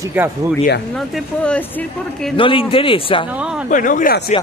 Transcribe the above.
Chica Furia? No te puedo decir porque no le interesa. No, no. Bueno, gracias.